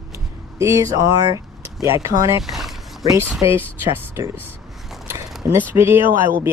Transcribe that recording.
These are the iconic Raceface Chesters. In this video, I will be